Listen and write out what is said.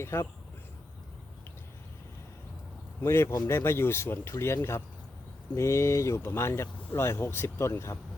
ครับ เมื่อนี้ผมได้มาอยู่สวนทุเรียนครับ มีอยู่ประมาณจัก160ต้นครับ